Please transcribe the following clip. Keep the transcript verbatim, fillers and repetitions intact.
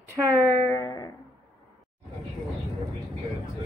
Char!